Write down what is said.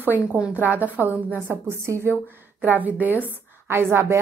Foi encontrada falando nessa possível gravidez. A Isabela.